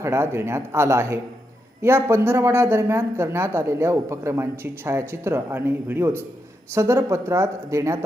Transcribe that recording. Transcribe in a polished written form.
देण्यात आला आहे. या पंधरवाडादरम्यान करण्यात आलेल्या उपक्रमांची छायाचित्र आणि व्हिडिओज सदर पत्रात देण्यात.